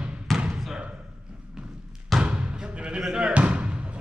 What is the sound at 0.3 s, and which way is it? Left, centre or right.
Basketball bounce, centre.